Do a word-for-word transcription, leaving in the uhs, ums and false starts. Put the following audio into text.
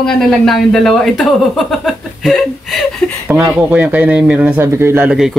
Ano lang namin dalawa ito. Pangako ko yan kay Naimir na sabi ko ilalagay ko.